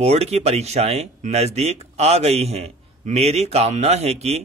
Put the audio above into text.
Board की परीक्षाएं नज़दीक आ गई हैं। मेरी कामना है कि।